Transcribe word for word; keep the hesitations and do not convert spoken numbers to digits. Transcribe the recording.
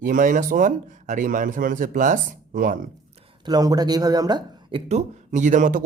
এ minus one আর এই মাইনাসে মাইনাসে প্লাস ওয়ান। তাহলে অঙ্কটাকে এইভাবে আমরা একটু নিজেদের মতো।